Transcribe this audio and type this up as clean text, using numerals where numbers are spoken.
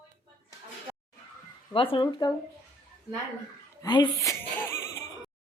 વાસણ ઉટકાવું? ના ના. હાઈસ.